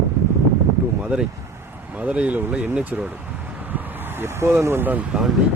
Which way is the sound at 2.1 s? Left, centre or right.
Right.